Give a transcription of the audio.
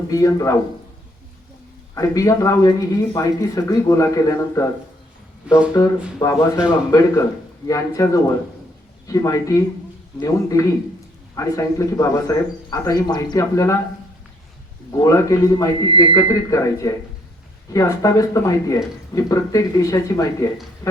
BN राव. आणि BN राव यांनी ही माहिती सगळी गोळा केल्यानंतर डॉक्टर बाबासाहेब आंबेडकर यांच्याजवळ ही माहिती नेऊन दिली आणि सांगितलं की बाबासाहेब, आता ही माहिती आपल्याला गोळा केलेली माहिती एकत्रित करायची आहे. ही अस्ताव्यस्त माहिती आहे, ही प्रत्येक देशाची माहिती आहे.